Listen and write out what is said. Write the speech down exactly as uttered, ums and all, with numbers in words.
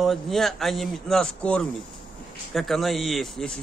Дня они нас кормят, как она и есть. Если.